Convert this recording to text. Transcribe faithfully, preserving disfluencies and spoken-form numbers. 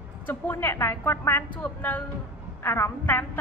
ចំពោះអ្នកដែលគាត់បានជួបនៅអារម្មណ៍តាន